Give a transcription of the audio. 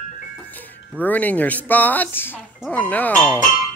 Ruining your spot? Oh no.